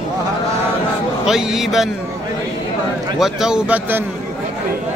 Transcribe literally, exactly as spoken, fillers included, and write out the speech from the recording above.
Tayyiban wa taubatan.